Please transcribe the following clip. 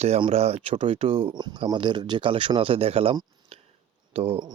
আমরা ছোট একটু আমাদের যে কালেকশন আছে দেখালাম। তো।